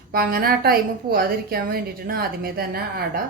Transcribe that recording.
അപ്പം അങ്ങനെ ആ ടൈം പോവാതിരിക്കാൻ വേണ്ടിയിട്ടാണ് ആദ്യമേ തന്നെ അട.